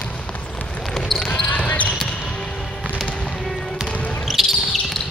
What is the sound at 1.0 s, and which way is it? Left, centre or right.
Basketball bounce, centre.